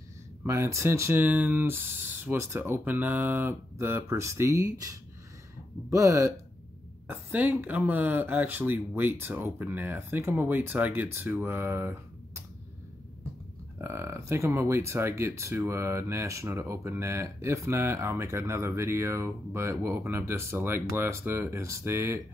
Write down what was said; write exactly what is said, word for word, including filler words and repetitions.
My intentions was to open up the Prestige, but I think I'm gonna actually wait to open that. I think I'm gonna wait till I get to, uh, uh, I think I'm gonna wait till I get to uh, National to open that. If not, I'll make another video, but we'll open up this Select Blaster instead.